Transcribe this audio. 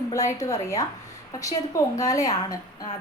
സിമ്പിളായിട്ട് പറയാം, പക്ഷേ അത് പൊങ്കാലയാണ്.